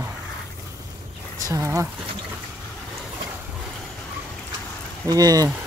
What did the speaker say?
자, 이게.